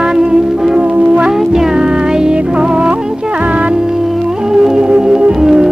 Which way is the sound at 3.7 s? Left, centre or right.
Centre.